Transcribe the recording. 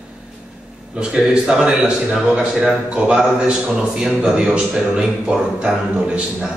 Los que estaban en las sinagogas eran cobardes conociendo a Dios, pero no importándoles nada.